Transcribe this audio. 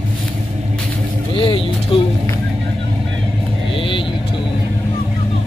Yeah, YouTube. Yeah, YouTube.